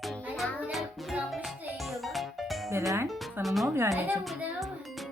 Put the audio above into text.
Anne buradan uzanmış da yiyor bak. Beren, sana ne oluyor anneciğim? Anne buradan.